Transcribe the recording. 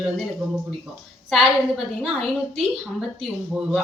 வந்து எனக்கு ரொம்ப பிடிக்கும். சாரி வந்து பார்த்தீங்கன்னா 559 ரூபா.